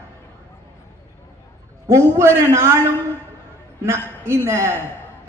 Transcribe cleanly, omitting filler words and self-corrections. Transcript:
ஒவ்வொரு நாளும் இந்த.